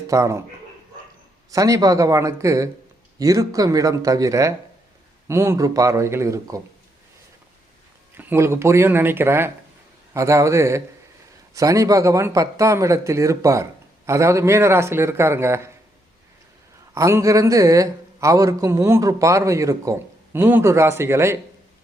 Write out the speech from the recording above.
ஸ்தானம். சனி பகவானுக்கு இருக்கும் இடம் தவிர 3 பார்வைகள் இருக்கும். உங்களுக்கு புரியும்னு நினைக்கிறேன். அதாவது சனி பகவான் 10ஆம் இடத்தில் இருப்பார். அதாவது மீனராசியில் இருக்காருங்க. அங்கிருந்து அவருக்கு 3 பார்வை இருக்கும். 3 ராசிகளை.